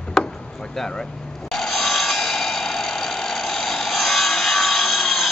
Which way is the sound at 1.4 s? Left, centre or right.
Centre.